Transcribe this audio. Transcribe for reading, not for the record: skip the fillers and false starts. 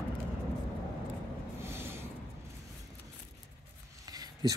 This